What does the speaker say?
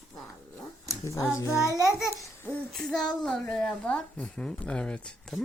Vallahi. Biraz Böyle de ıtılar oluyor bak. Hı, evet. Tamam.